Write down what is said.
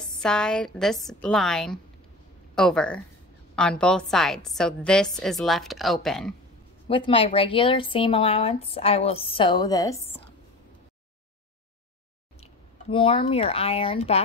Side, this line over on both sides, so this is left open. With my regular seam allowance, I will sew this. Warm your iron back.